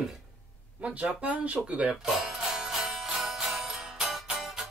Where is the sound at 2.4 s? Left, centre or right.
Centre.